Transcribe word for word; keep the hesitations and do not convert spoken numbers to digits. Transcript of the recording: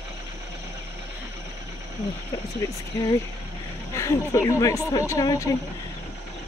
Oh, that was a bit scary. I thought he might start charging.